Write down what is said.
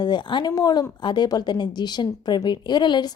അനുമോളും അതേപോലെ തന്നെ ജിഷൻ, പ്രവീൺ ഇവരെല്ലാവരും.